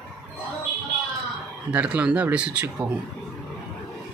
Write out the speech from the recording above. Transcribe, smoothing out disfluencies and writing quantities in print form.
இந்த இடத்துல வந்து அப்படியே சுவிட்சுக்கு போகும்.